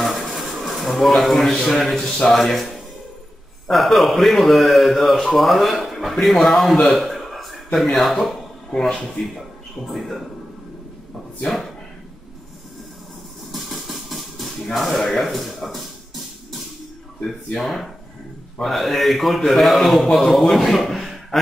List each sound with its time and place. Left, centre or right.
0.0 s a sound: centre
1.7 s a man's voice: centre
2.0 s speech: centre
2.3 s a man's voice: centre
3.6 s a man's voice: centre
6.9 s a sound: centre
7.8 s speech: centre
9.8 s a man's voice: centre
13.5 s a sound: centre
17.6 s a man's voice: centre